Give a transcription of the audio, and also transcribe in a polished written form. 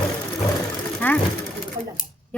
Ha?